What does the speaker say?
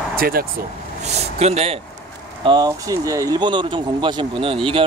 제작소. 그런데 혹시 이제 일본어를 좀 공부하신 분은 이걸